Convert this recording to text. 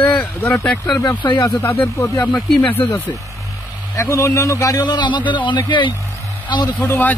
যারা ট্রাক্টর ব্যবসায়ী আছে তাদের প্রতি আপনার কি মেসেজ আছে? এখন অন্যান্য গাড়িওয়ালারা আমাদের অনেকেই আমাদের ছোট ভাই।